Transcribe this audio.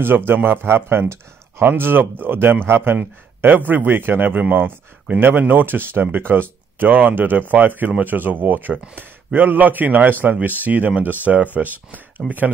Of them have happened. Hundreds of them happen every week and every month. We never notice them because they are under the 5 kilometers of water. We are lucky in Iceland, we see them on the surface and we can.